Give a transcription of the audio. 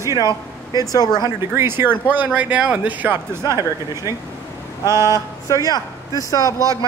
You know, it's over 100 degrees here in Portland right now, and this shop does not have air conditioning. So yeah, this vlog might